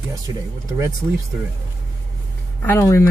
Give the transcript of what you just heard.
Yesterday with the red sleeves through it. I don't remember.